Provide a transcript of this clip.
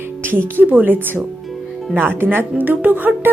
ঠিকই বলেছ, নাতি নাতনি দুটো ঘরটা।